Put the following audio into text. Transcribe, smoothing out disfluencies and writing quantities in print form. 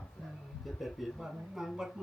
7-8 ปี๋ บ้านนางวัด